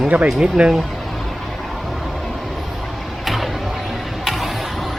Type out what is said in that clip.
เข้าไปอีกนิดนึง